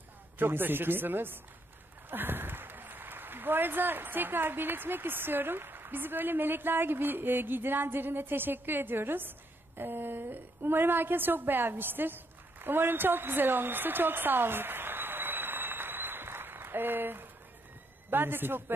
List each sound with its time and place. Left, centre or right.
0.4 s speech: right
12.6 s a sound: right
18.1 s speech: right